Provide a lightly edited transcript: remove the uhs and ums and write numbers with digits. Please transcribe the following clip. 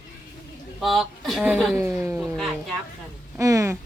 ปอก เออ บ่กล้าจับกัน